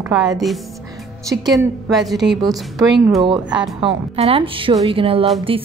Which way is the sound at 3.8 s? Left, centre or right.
Right.